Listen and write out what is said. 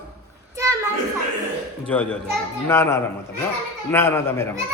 જો જો જો, ના ના, રમો તમે હો. ના ના, તમે રમો.